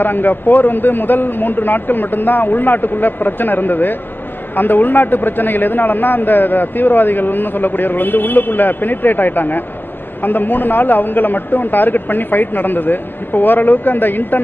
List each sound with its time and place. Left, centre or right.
0.0 s a man's voice: left